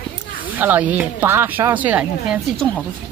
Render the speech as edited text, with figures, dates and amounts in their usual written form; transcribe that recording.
啊，老爷爷82岁了，你看天天自己种好多菜。